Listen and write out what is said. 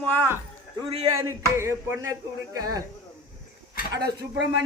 சூரியனுக்கு பொண்ணை கொடுக்க அட சுப்பிரமணிய.